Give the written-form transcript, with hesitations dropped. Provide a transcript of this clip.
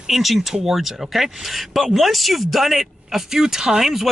inching towards it, okay? But once you've done it a few times,